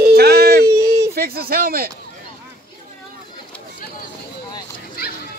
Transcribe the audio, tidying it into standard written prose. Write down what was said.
Time! Fix his helmet.